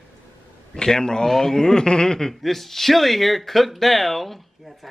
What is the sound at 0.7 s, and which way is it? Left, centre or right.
Speech, left.